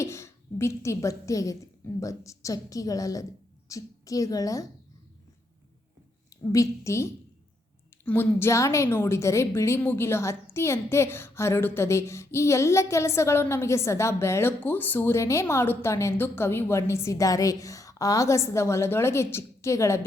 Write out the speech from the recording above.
ಬಿತ್ತಿ ಬತ್ತಿ ಆಗೈತಿ, ಚಕ್ಕಿಗಳಲ್ಲ, ಚಿಕ್ಕೆಗಳ ಬಿತ್ತಿ ಮುಂಜಾನೆ ನೋಡಿದರೆ ಬಿಳಿ ಮುಗಿಲು ಹತ್ತಿಯಂತೆ ಹರಡುತ್ತದೆ. ಈ ಎಲ್ಲ ಕೆಲಸಗಳು ನಮಗೆ ಸದಾ ಬೆಳಕು ಸೂರ್ಯನೇ ಮಾಡುತ್ತಾನೆಂದು ಕವಿ ವರ್ಣಿಸಿದ್ದಾರೆ. ಆಗಸದ ಹೊಲದೊಳಗೆ ಚಿಕ್ಕೆಗಳ.